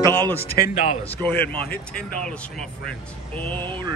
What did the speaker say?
Dollars, $10. Go ahead, Ma. Hit $10 for my friends. Oh.